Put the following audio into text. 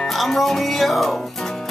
I'm Romeo.